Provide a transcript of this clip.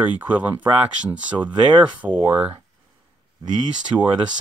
Equivalent fractions. So therefore, these two are the